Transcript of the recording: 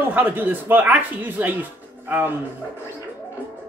How to do this. Well, actually, usually I use,